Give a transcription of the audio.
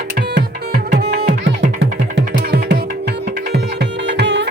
(no speech)